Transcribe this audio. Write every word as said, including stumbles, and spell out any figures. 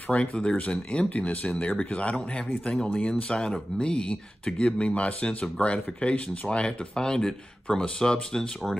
Frankly, there's an emptiness in there because I don't have anything on the inside of me to give me my sense of gratification. So I have to find it from a substance or an